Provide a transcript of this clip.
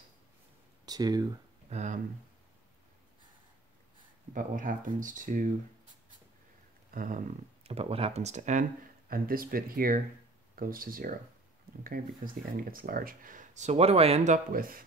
to about what happens to n, and this bit here goes to 0, okay, because the n gets large. So what do I end up with?